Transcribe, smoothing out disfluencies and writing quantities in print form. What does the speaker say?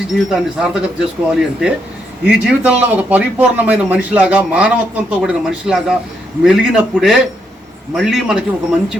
జీవితాన్ని సార్థకత చేసుకోవాలి అంటే ఈ జీవితంలో ఒక పరిపూర్ణమైన మనిషిలాగా, మానవత్వంతో కూడిన మనిషిలాగా మెలిగినప్పుడే మళ్ళీ మనకి ఒక మంచి.